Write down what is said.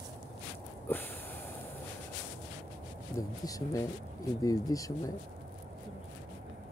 Да вдишаме и да издишаме.